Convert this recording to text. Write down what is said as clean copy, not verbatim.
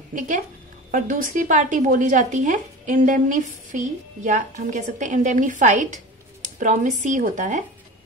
ठीक है। और दूसरी पार्टी बोली जाती है इंडेमनीफी, या हम कह सकते हैं इंडेमनीफाइड प्रॉमिसी होता है।